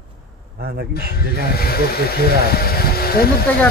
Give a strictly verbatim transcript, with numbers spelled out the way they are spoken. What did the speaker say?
Mana ish degan ko'pda kelardi. Endi bitta gap.